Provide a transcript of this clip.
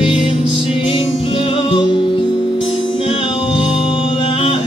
Wind seem blow. Now all I